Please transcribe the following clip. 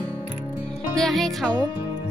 เพื่อให้เขา